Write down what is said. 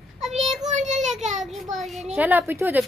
अब ये कौन सा लेके आ गई बाबूजी? चलो आप पीछे हो जाओ।